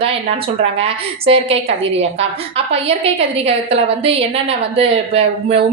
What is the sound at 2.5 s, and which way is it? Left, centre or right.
A woman's voice, right.